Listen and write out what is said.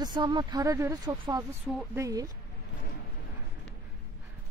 Ama kara göre çok fazla soğuk değil.